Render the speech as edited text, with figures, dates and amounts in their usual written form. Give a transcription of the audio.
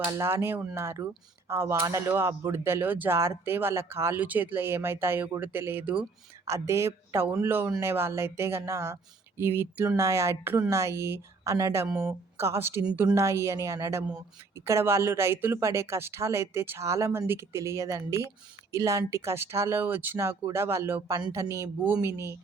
అలానే ఉన్నారు. ఆ వానలో ఆ బురదలో జారితే వాళ్ళ కాళ్ళు చేతులు ఏమవుతాయో కూడా తెలియదు. అదే టౌన్లో ఉండే వాళ్ళైతే గన ఇవి ఇట్లున్నాయి అట్లున్నాయి అనడము, కాస్ట్ ఇంతున్నాయి అని అనడము. ఇక్కడ వాళ్ళు రైతులు పడే కష్టాలైతే చాలామందికి తెలియదండి. ఇలాంటి కష్టాలు వచ్చినా కూడా వాళ్ళు పంటని, భూమిని.